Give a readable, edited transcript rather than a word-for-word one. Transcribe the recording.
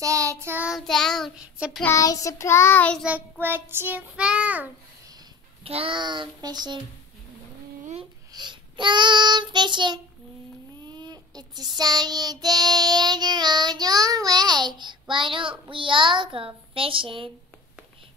Settle down. Surprise, surprise, look what you found. Come fishing. Come fishing. It's a sunny day and you're on your way. Why don't we all go fishing?